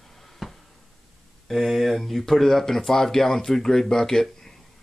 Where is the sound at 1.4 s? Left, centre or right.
Centre.